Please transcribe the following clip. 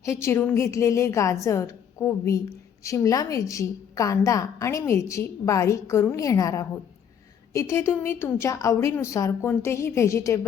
हे चिरून घेतलेले गाजर, कोबी, शिमला मिरची, कांदा आणि मिरची बारीक करून घेणार आहोत. इथे तुम्ही तुमच्या आवडीनुसार कोणतेही व्हेजिटेबल.